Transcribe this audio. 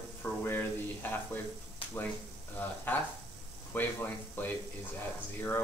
For where the half wavelength plate is at 0.